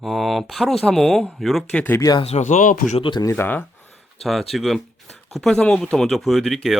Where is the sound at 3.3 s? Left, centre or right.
Left.